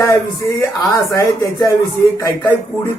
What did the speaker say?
विषयी आस आहे, त्याच्याविषयी काय काय कुडी.